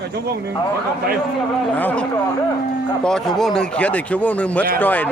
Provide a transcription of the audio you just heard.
ชั่วโมงหนึ่งเขาก็ไป เอาต่อชั่วโมงหนึ่งเขียนอีกชั่วโมงหนึ่งหมดจ้อย